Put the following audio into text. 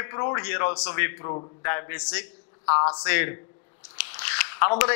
Proved, here also we proved dibasic acid. Another